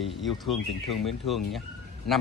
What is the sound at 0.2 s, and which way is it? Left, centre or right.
Speech, centre.